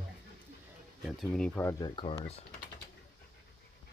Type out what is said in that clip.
Got too many project cars.